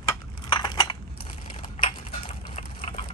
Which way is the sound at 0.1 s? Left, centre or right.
Centre.